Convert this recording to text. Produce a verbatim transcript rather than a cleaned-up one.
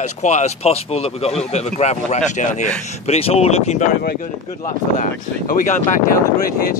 As quiet as possible that we've got a little bit of a gravel rash down here, but it's all looking very, very good, and good luck for that. Are we going back down the grid here?